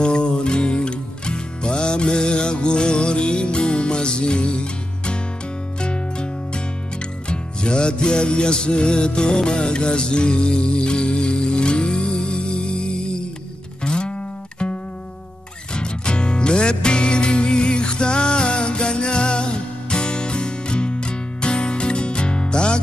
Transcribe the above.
Πάμε αγόρι μου μαζί, γιατί άδειασε το μαγαζί. Με πήρε η νύχτα αγκαλιά. Τα